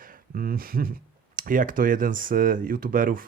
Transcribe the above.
Jak to jeden z youtuberów.